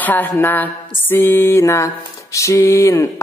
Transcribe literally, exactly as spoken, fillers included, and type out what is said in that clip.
Na, sina, shin.